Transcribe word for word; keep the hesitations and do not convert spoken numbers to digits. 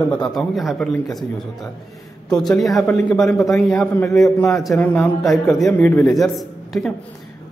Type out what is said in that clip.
बताता हूँ कि हाइपरलिंक कैसे यूज़ होता है। तो चलिए हाइपरलिंक के बारे में बताएंगे। यहाँ पे मैंने अपना चैनल नाम टाइप कर दिया मीट विलेजर्स, ठीक है।